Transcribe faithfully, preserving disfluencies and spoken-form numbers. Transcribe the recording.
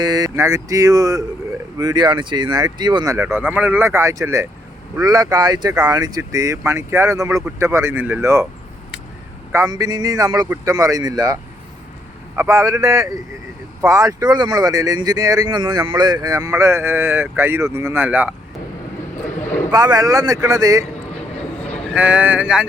Negative video ആണ് ചെയ്യുന്നത്. Negative ഒന്നല്ല കേട്ടോ, നമ്മളുള്ള കാഴ്ചല്ലേ, ഉള്ള കാഴ്ച കാണിച്ചിട്ട് പണിക്കാരെ നമ്മൾ കുറ്റം പറയുന്നില്ലല്ലോ, കമ്പനിനെ നമ്മൾ കുറ്റം പറയുന്നില്ല. അപ്പോൾ അവരുടെ ഫാൾട്ടുകൾ നമ്മൾ പറയില്ല. എഞ്ചിനീയറിംഗ് ഒന്നും നമ്മൾ നമ്മളെ കയ്യിലൊതുങ്ങുന്നതല്ല. അപ്പോൾ ആ വെള്ളം നിൽക്കണത് ഞാൻ.